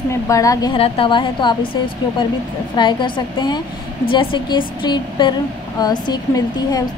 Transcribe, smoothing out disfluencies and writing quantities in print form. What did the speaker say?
में बड़ा गहरा तवा है तो आप इसे इसके ऊपर भी फ्राई कर सकते हैं, जैसे कि स्ट्रीट पर सीख मिलती है।